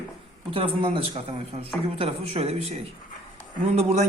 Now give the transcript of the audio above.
Bu tarafından da çıkartamıyorsunuz. Çünkü bu tarafı şöyle bir şey. Bunun da buradan